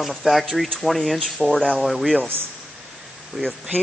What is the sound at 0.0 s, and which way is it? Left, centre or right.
Speech, centre.